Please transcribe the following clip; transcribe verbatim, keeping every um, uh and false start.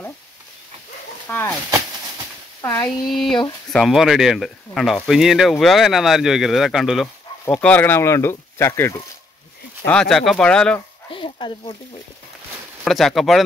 അയ്യോ, സംഭവം റെഡിയുണ്ട് കണ്ടോ. അപ്പൊ ഇനി ഇതിന്റെ ഉപയോഗം എന്നാന്ന് ആരും ചോദിക്കരുത്. ഇതൊക്കെ കണ്ടല്ലോ, കൊക്ക വറക്കണ നമ്മൾ കണ്ടു, ചക്ക ഇട്ടു. ആ ചക്ക പഴാലോ, അത് പൊട്ടിപ്പോയി. നമ്മുടെ ചക്കപ്പഴം.